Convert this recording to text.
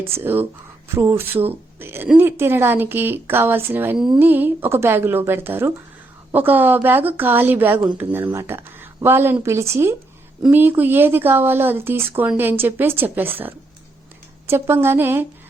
Fruits అన్నీ తినడానికి కావాల్సినవన్నీ ఒక బ్యాగులో పెడతారు. ఒక బ్యాగు ఖాళీ బ్యాగ్ ఉంటుందన్నమాట. వాళ్ళని పిలిచి మీకు ఏది కావాలో అది తీసుకోండి అని చెప్పేసి చెప్పేస్తారు. చెప్పంగానే.